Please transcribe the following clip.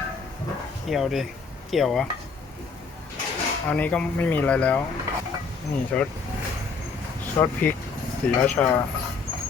เกี่ยวดิ เกี่ยวอะ อันนี้ก็ไม่มีอะไรแล้ว นี่ซอสพริกศรีราชา